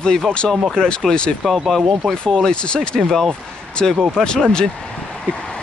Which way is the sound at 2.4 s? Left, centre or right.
Left.